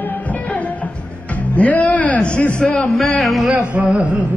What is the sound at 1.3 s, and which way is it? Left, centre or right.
A man's voice, left.